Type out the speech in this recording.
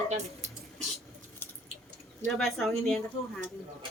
เดี๋ยวบ่าย 2อีเนียงก็โทรหากัน